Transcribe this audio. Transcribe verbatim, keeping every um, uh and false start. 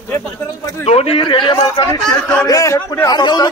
दोन्ही रेडे मालकांनी स्टेजजवळ यायचे. कुणी आपापसात.